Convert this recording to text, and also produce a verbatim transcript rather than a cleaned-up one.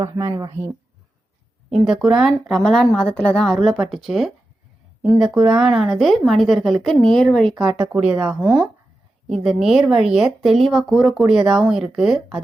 ரஹ்மான் ரஹீம். இந்த குரான் ரமலான் மாதத்தில் தான் அருளப்பட்டுச்சு. இந்த குரானானது மனிதர்களுக்கு நேர்வழி காட்டக்கூடியதாகவும் இந்த நேர்வழியை தெளிவாக கூறக்கூடியதாகவும் இருக்குது. அது.